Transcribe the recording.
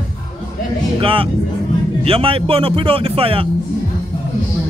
'Cause you might burn up without the fire.